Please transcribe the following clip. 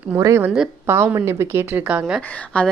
முறை வந்து பாவ மன்னிப்பு கேட்டிருக்காங்க. அதை.